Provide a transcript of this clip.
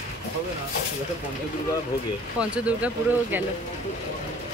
হবে না, পঞ্চদুর্গা ভোগে। পঞ্চদুর্গা পুরো গেল।